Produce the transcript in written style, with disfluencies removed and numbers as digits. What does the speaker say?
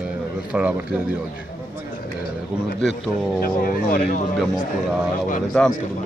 Per fare la partita di oggi. Come ho detto, noi dobbiamo ancora lavorare tanto, dobbiamo